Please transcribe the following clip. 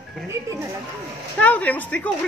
Hindi na lang. Tao tayo mas tiko.